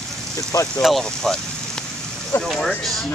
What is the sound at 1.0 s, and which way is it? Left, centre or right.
Speech, centre.